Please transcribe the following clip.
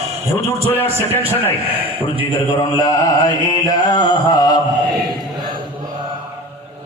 হুজুর চলে আসছে, টেনশন নাই। জিজ্ঞেস করুন লা ইলাহা।